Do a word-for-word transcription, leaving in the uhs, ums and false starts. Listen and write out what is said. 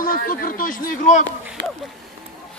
У нас суперточный игрок.